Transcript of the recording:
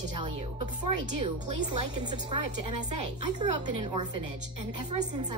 To tell you. But before I do, please like and subscribe to MSA. I grew up in an orphanage, and ever since I